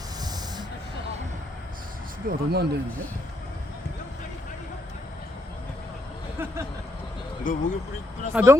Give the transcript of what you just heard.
수비가 너무 안 되는데? 너 목에 뿌렸어? 아, 명.